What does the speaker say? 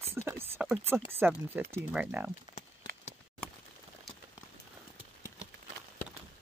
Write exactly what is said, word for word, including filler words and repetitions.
So it's like seven fifteen right now.